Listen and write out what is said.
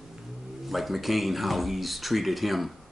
Like McCain, how he's treated him.